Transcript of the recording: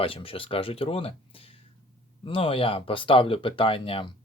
Бачимо, що скажуть руни. Ну, я поставлю питання.